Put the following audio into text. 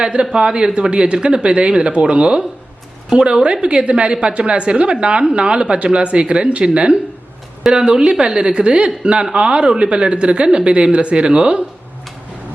இதில் பாதி எடுத்து வட்டி வச்சிருக்கேன். இப்போ இதையும் இதில் போடுங்க. உங்களோட உரைப்புக்கு ஏற்ற மாதிரி பச்சை மிளகாய் சேருங்க. பட் நான் 4 பச்சை மிளகாய் சேர்க்கிறேன் சின்னன். இதில் அந்த உள்ளிப்பல் இருக்குது. நான் 6 உள்ளிப்பல் எடுத்திருக்கேன். இப்போ இதையும் இதில் சேருங்க.